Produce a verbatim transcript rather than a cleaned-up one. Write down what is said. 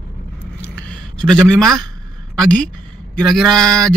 Sudah jam lima pagi, kira-kira.